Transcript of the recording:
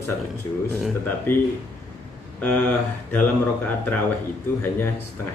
Satu juz, tetapi dalam rakaat tarawih itu hanya setengah.